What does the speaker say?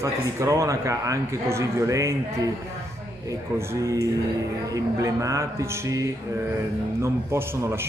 Fatti di cronaca, anche così violenti e così emblematici, non possono lasciare.